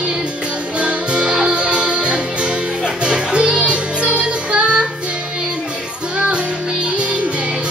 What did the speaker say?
Alone. Cling to the Father in His holy name.